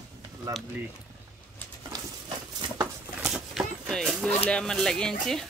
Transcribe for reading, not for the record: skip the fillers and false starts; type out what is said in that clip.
Lovely. তো এগুলো আমার লাগে আনছে।